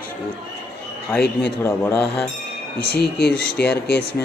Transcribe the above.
Height में थोड़ा बड़ा है। इसी के स्टेयरकेस में।